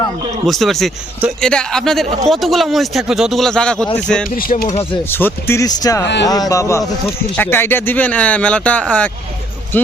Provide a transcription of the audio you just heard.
বুঝতে পারছি। তো এটা আপনাদের কতগুলা মহিষ থাকবে যতগুলা জায়গা করতেছেন? 36টা মোষ আছে। 36টা? ওরে বাবা। গরু আছে 36টা। একটা আইডিয়া দিবেন, মেলাটা কোন